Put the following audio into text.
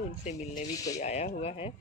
उनसे मिलने भी कोई आया हुआ है।